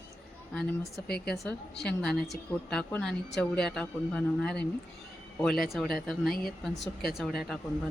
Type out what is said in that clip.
आणि मस्तपैकी असं शेंगदाण्याचे कूट टाकून आणि चवड्या टाकून बनवणार आहे मी. ओल्या चवड्या तर नाही आहेत, पण सुक्या चवड्या टाकून.